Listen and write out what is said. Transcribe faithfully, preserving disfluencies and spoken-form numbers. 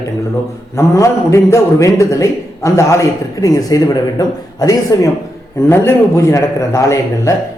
இடங்களிலோ நம்மால் முடிந்த ஒரு வேண்டுதலை அந்த ஆலயத்திற்கு நீங்கள் செய்துவிட வேண்டும். அதே சமயம் நள்ளிரவு பூஜை நடக்கிற அந்த ஆலயங்களில்.